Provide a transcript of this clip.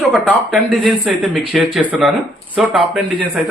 ఒక top 10 designs అయితే మీకు షేర్ చేస్తున్నాను. So top 10 designs అయితే.